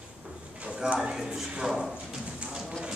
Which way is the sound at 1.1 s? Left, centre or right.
Centre.